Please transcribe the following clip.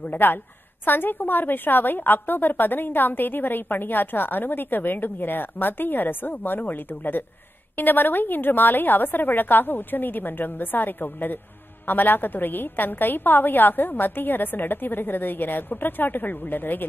உள்ளதால் சஞ்சய்குமார் மிஸ்ராவை அக்டோபர் 15ஆம் தேதி வரை பணியாற்ற அனுமதிக்க வேண்டும் என மத்திய அரசு மனு அளித்துள்ளது. இந்த மனுவை இன்று மாலை அவசர வழக்காக உச்சநீதிமன்றம் விசாரிக்க உள்ளது. அமலாக்கத்துறையை தன் கைப்பாவையாக மத்திய அரசு நடத்தி வருகிறது என குற்றச்சாட்டுகள் உள்ள நிலையில்.